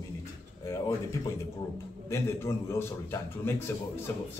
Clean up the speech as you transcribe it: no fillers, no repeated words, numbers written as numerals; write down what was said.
Community or the people in the group. Then the drone will also return to make several.